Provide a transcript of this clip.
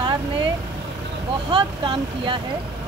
ने बहुत काम किया है।